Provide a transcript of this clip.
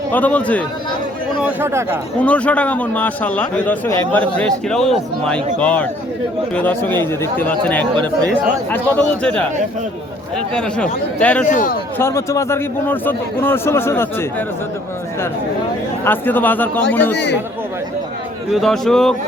কত বলছে? 1500 টাকা। 1500 টাকা মন, মাশাআল্লাহ। প্রিয় দর্শক, একবারে ফ্রেশ কিরা, ও মাই গড। প্রিয় দর্শক, এই যে দেখতে পাচ্ছেন একবারে ফ্রেশ। আজ কত বলছে এটা? 1300। 1300। সর্বোচ্চ বাজার কি 1500, 1500, 1600 যাচ্ছে? আজকে তো বাজার কম মনে হচ্ছে। প্রিয় দর্শক।